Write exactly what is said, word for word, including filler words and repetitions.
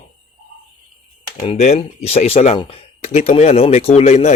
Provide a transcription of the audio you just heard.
And then, isa-isa lang. Kita mo yan, oh, may kulay na.